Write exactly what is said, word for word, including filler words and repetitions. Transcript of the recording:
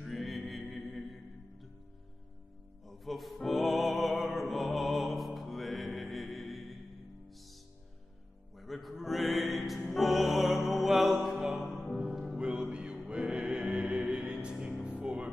Dreamed of a far-off place where a great warm welcome will be waiting for.